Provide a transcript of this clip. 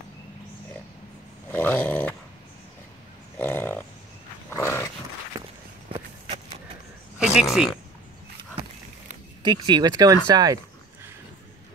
Hey, Dixie. Dixie, let's go inside.